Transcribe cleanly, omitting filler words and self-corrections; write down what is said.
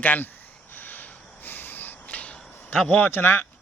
กัน ถ้าพ่อชนะ